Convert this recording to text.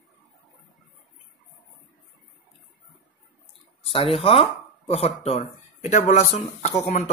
475। এতিয়া ব'লাচোন আকৌ অকণমান।